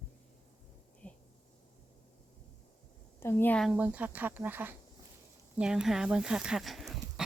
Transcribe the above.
ต้องย่างเบิ่งคักๆนะคะ ย่างหาเบิ่งคักๆ